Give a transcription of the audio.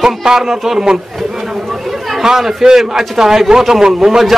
Comme parnortoɗo moon ha no fewi, mi accata hay goto moon mo.